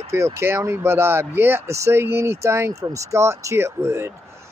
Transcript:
County, but I've yet to see anything from Scott Chitwood.